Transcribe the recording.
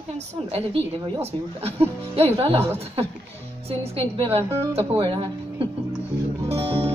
En sån, eller vi, det var jag som gjorde det. Jag har gjort alla låtar. Så ni ska inte behöva ta på er det här.